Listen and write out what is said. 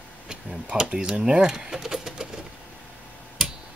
And pop these in there.